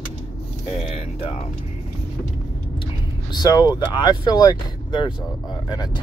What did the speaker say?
And so I feel like there's an